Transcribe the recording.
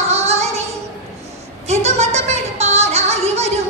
ഖിദ്മത്ത് പിടിപ്പാനായി വരും.